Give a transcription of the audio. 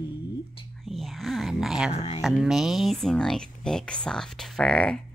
Yeah, and I have amazingly thick, soft fur.